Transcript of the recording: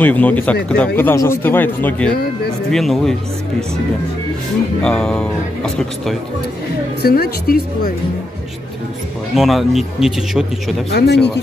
Ну и в ноги так, когда уже остывает, в ноги сдвинул и спи себе. А сколько стоит? Цена 4,5. 4,5. Но она не течет, ничего, да? Она не